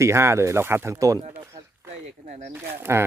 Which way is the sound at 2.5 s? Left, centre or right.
Right.